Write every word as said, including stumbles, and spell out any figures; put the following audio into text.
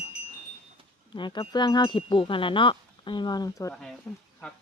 นะก็เฟื่องเฮาที่ปลูกกันแหละเนาะแม่นบ่น้องสด ก็ให้พัก